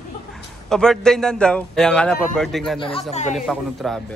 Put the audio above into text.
Pa-birthday na daw. Kaya nga na, pa-birthday nga na rin ako. Galing pa ako ng travel.